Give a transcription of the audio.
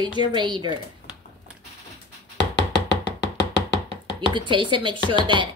Refrigerator. You could taste it, make sure that